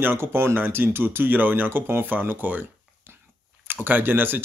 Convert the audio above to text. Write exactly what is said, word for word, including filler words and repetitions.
Onyankopɔn nante nti otu yera, Onyankopɔn faa no kɔe. Ɔka Genesis.